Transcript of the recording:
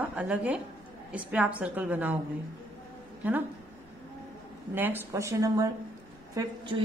अलग है, इस पे आप सर्कल बनाओगे, है ना। Next question number 5 जो।